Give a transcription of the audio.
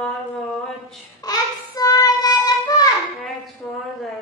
Watch. X for xylophone. X for.